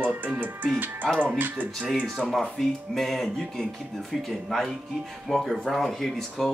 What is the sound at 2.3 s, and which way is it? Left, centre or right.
Speech, centre.